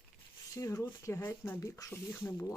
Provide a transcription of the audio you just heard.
Всі грудки геть на бік, щоб їх не було.